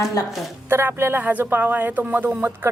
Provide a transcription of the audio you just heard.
लागतात. तर आपल्याला हा जो पाव आहे तो मधोमध.